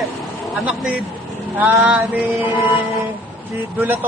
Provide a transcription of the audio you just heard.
Anak ni Dula.